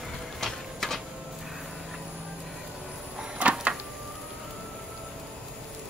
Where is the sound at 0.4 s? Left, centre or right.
Centre.